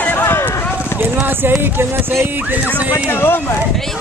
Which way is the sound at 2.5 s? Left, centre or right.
Right.